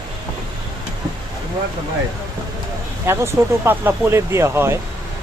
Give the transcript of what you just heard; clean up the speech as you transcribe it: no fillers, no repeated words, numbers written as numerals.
এত ছোট পাতলা প্রলেপ দেওয়া হয়।